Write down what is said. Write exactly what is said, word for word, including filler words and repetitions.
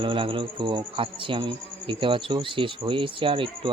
লাগলো। তো খাচ্ছি আমি, দেখতে পাচ্ছ শেষ হয়ে এসেছে আর একটু।